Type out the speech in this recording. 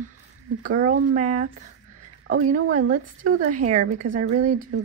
Girl math. Oh, you know what? Let's do the hair because I really do.